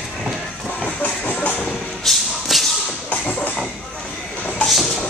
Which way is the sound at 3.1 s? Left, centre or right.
Left.